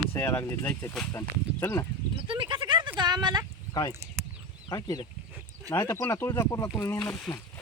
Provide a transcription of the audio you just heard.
माणसं यायला लागले, जायचंय पटकन, चल ना. मग तुम्ही कसं करता तो आम्हाला? काय काय केलं? नाही तर पुन्हा तुळजापूरला तुला नेणारच नाही.